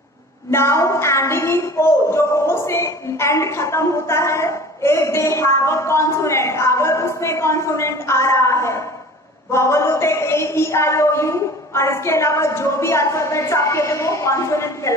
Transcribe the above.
Noun ending in O, जो ओ से and खत्म होता है, if they have a consonant, अगर उसमें कॉन्सोनेंट आ रहा है, वॉवल होते हैं A E I O U, और इसके अलावा जो भी अल्फाबेट्स आपके थे वो कॉन्सोनेंट।